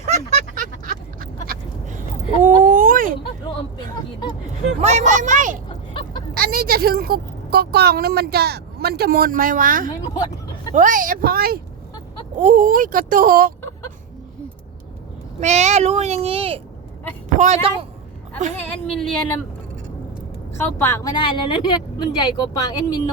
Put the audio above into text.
อุ้ย ลูกอมเป็นกิน ไม่ไม่ไม่ อันนี้จะถึงกกล่องนี่มันจะหมดไหมวะ ไม่หมด เฮ้ยไอ้พลอยอุ้ยกระตุกแม่รู้อย่างงี้พลอยต้อง เอาไปให้แอดมินเรียนนะเข้าปากไม่ได้แล้วนะเนี่ย มันใหญ่กว่าปากแอดมิน.